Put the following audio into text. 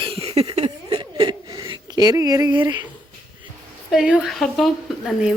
കയറി കയറി കയറി. അയ്യോ, അപ്പം.